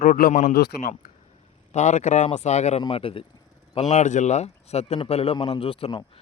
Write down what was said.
రోడ్లో మనం చూస్తున్నాం తారక రామ సాగర్ అనమాట. ఇది పల్నాడు జిల్లా సత్తెనపల్లిలో మనం చూస్తున్నాం.